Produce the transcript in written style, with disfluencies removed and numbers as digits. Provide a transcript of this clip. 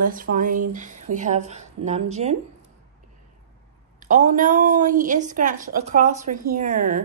Let's find, we have Namjoon. Oh no, he is scratched across for here.